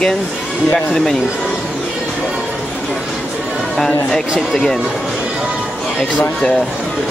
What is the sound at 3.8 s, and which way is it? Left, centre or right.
Speech, centre.